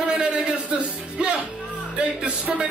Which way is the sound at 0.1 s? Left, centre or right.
Right.